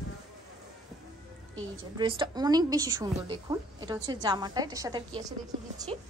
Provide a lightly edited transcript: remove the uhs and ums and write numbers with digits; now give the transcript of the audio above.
এই যে ড্রেসটা অনেক বেশি সুন্দর, দেখুন। এটা হচ্ছে জামাটা, এটার সাথে আর কি আছে দেখিয়ে দিচ্ছি।